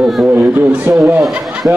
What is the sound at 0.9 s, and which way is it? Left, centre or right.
Speech, right.